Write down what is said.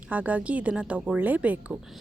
ಹಾಗಾಗಿ ಇದನ್ನು ತಗೊಳ್ಳೇಬೇಕು.